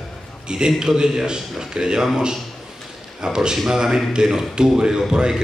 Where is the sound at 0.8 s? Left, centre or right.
Right.